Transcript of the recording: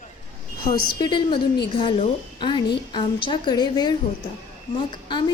हॉस्पिटलमधून निघालो आणि आमच्याकडे वेळ होता. मग आम्ही.